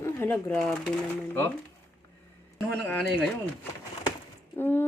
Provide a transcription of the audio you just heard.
Hala, grabe naman. Oh. Ano ng anay ngayon?